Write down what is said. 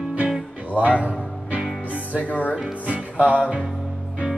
Light the cigarettes card.